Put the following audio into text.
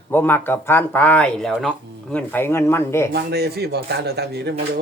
บ่มักก็ผ่านไปแล้วเนาะเงินไผเงินมันเด้ มังใน FC บอกตามเดี๋ยวตามอีกได้มาเลย